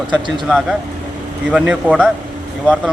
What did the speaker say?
చర్చించినాక ఇవన్నీ కూడా ఈ వార్తలు.